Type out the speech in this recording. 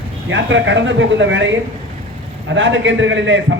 യാത്ര കടന്നു പോകുന്ന വേളയിൽ അതാത് കേന്ദ്രങ്ങളിലെ.